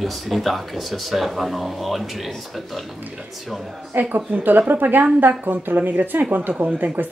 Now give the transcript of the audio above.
Ostilità che si osservano oggi rispetto all'immigrazione. Ecco appunto, la propaganda contro la migrazione quanto conta in questa